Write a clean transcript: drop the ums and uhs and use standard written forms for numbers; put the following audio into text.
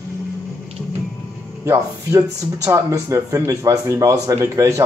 Ja, 4 Zutaten müssen wir finden. Ich weiß nicht mehr auswendig welche,